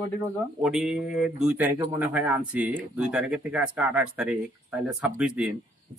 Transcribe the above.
ওটি ওজন? ওটি 2 তারিখে মনে হয় আনছি, 2 তারিখের থেকে আজকে 28 তারিখ, তাহলে 26 দিন।